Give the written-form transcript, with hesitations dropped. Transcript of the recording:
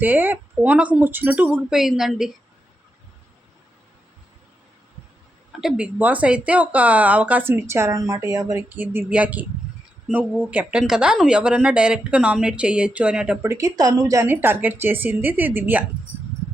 పూనకం వచ్చినట్టు ఊగిపోయిందండి. అంటే బిగ్ బాస్ అయితే ఒక అవకాశం ఇచ్చారనమాట. ఎవరికి? దివ్యకి. నువ్వు కెప్టెన్ కదా, నువ్వు ఎవరన్నా డైరెక్ట్గా నామినేట్ చేయొచ్చు అనేటప్పటికి తనూజాని టార్గెట్ చేసింది దివ్య.